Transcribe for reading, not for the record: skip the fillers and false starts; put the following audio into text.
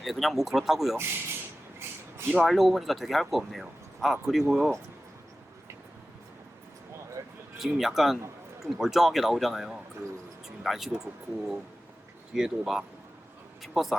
예, 그냥 뭐 그렇다고요. 일을 하려고 보니까 되게 할 거 없네요. 아, 그리고요. 지금 약간 좀 멀쩡하게 나오잖아요. 지금 날씨도 좋고 뒤에도 막 캠퍼스.